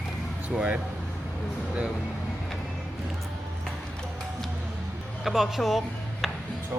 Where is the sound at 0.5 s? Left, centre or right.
Centre.